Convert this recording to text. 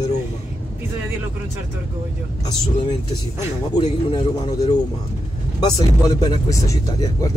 Roma. Bisogna dirlo con un certo orgoglio. Assolutamente sì. Ma no, ma pure chi non è romano di Roma, basta che vuole bene a questa città. Guarda.